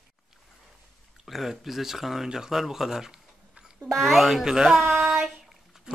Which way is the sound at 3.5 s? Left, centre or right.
Centre.